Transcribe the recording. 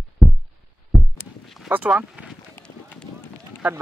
First one.